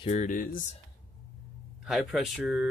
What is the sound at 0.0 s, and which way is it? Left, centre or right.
Speech, left.